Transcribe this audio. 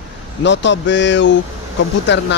No to był komputer na